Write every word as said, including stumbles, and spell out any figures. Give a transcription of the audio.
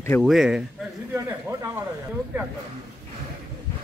हुए।